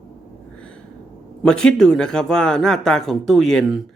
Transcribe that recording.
มาคิดดูนะครับว่าหน้าตาของตู้เย็น